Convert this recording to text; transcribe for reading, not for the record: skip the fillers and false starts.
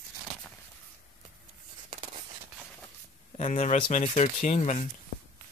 And then WrestleMania 13 when